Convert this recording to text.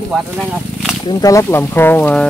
Kiếm cá lóc làm khô mà.